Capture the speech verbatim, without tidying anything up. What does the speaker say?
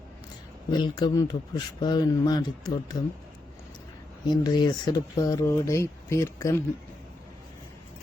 Welcome to புஷ்பாவின் மாடித்தோட்டம். இன்றைய சிறப்பு அறுவடை பீர்க்கன்.